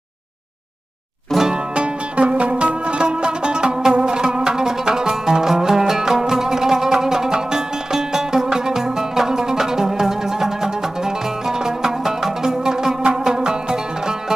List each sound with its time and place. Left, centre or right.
1.3 s music: centre
1.7 s music: right